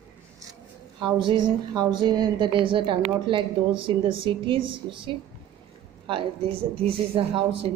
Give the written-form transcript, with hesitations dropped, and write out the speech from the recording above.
Houses in the desert are not like those in the cities, you see. This is a house in